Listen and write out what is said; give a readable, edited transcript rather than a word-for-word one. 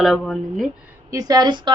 బాగుందండి. ఈ శారీస్.